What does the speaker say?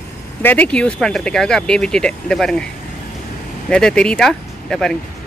விதைக்கு யூஸ் பண்ணுறதுக்காக அப்படியே விட்டுட்டேன். இந்த பாருங்கள், விதை தெரியுதா? இந்த பாருங்க.